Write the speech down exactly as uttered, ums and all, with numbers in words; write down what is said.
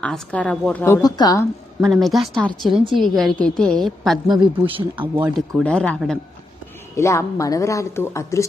Oscar award ఓ పక్క మన megastar Chiranjeevi గారికి అయితే పద్మవిభూషణ్ అవార్డు కూడా రావడం, ఇలా మనవరాలతో అదృష్టం.